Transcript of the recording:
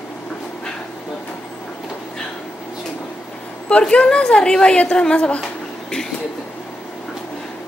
4, 5. ¿Por qué unas arriba y otras más abajo? 7.